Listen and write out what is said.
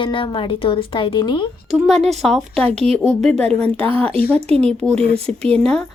ಮಾಡಿ ತೋರಿಸ್ತಾ ಇದ್ದೀನಿ. ತುಂಬಾ ಸಾಫ್ಟಾಗಿ ಉಬ್ಬಿ ಬರುವಂತಹ ಇವತ್ತಿನ ಈ ಪೂರಿ ರೆಸಿಪಿಯನ್ನು.